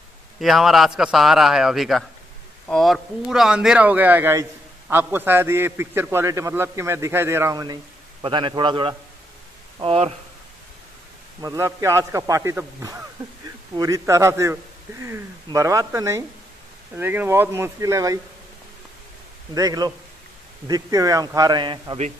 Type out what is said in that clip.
ये हमारा आज का सहारा है अभी का। और पूरा अंधेरा हो गया है गाइज, आपको शायद ये पिक्चर क्वालिटी मतलब कि मैं दिखाई दे रहा हूँ नहीं, पता नहीं, थोड़ा थोड़ा। और मतलब कि आज का पार्टी तो पूरी तरह से बर्बाद तो नहीं, लेकिन बहुत मुश्किल है भाई। देख लो, दिखते हुए हम खा रहे हैं अभी।